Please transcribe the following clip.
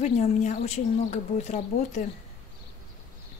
Сегодня у меня очень много будет работы.